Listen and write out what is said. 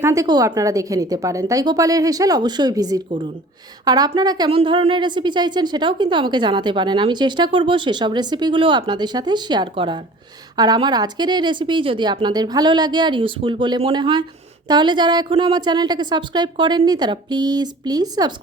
এখান থেকেও আপনারা দেখে নিতে পারেন। তাই গোপালের হেসেল অবশ্যই ভিজিট করুন। আর আপনারা কেমন ধরনের রেসিপি চাইছেন সেটাও কিন্তু আমাকে জানাতে পারেন, আমি চেষ্টা করব সেসব রেসিপিগুলো আপনাদের সাথে শেয়ার করার। আর আমার আজকের এই রেসিপি যদি আপনাদের ভালো লাগে আর ইউজফুল বলে মনে হয়, তাহলে যারা এখনও আমার চ্যানেলটাকে সাবস্ক্রাইব করেননি তারা please please subscribe.